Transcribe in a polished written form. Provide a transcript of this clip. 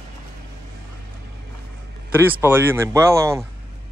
3,5 балла он.